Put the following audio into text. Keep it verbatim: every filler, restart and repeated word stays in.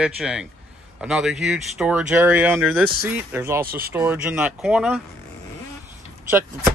Hitching. Another huge storage area under this seat. There's also storage in that corner. Check the